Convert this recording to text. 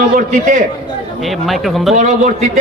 পরবর্তীতে।